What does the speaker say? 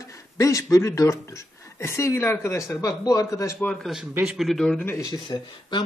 5 bölü 4'tür. Sevgili arkadaşlar bak bu arkadaş bu arkadaşın 5 bölü 4'üne eşitse ben